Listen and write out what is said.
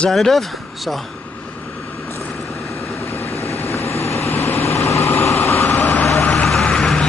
Representative. So.